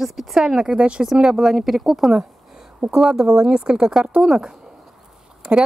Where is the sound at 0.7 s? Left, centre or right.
Right.